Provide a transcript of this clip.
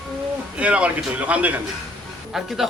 এর আবার কিতা অইলো? কান্দে কেনে? আর কিতা